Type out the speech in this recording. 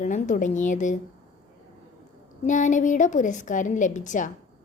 തുടങ്ങിയത്. ജ്ഞാനപീഠ പുരസ്കാരം ലഭിച്ച.